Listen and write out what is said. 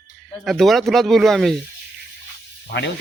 दुवारा तुलाच बोलू आम्ही. भाड्यावर.